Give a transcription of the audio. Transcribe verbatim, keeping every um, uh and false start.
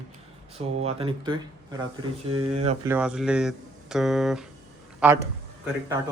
So आता निघतोय. रात्रीचे आपले वाजले तर आठ, करेक्ट आठ.